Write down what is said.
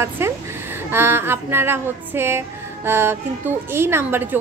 আছেন, আপনারা হচ্ছে কিন্তু এই নাম্বারে।